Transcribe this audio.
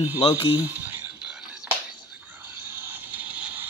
Loki.